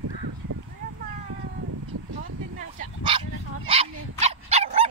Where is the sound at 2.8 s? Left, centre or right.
Centre.